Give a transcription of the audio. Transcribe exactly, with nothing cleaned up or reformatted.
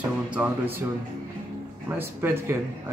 Ծանրություն։ Մեզ պետք են։